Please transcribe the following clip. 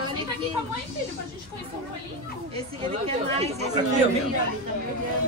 Senta aqui com a mãe, filho, pra gente conhecer o coelhinho. Esse ele quer mais, esse aqui, ó. Ele tá me olhando.